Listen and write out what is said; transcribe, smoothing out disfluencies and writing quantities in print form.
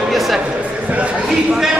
Give me a second.